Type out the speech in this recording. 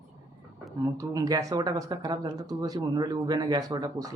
मग तू गॅसचा ओटा कसं काय खराब झाला? तर तू कशी म्हणून राहिली उभ्यानं गॅस ओटा पुसला.